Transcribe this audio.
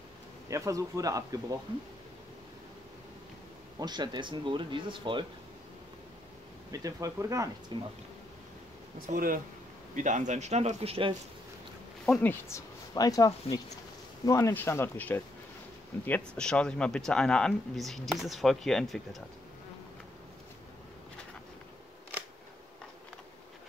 Der Versuch wurde abgebrochen und stattdessen wurde dieses Volk, mit dem Volk wurde gar nichts gemacht. Es wurde wieder an seinen Standort gestellt und nichts. Weiter nichts. Nur an den Standort gestellt. Und jetzt schaut sich mal bitte einer an, wie sich dieses Volk hier entwickelt hat.